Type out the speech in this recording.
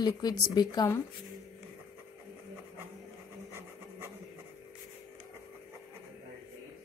Liquids become.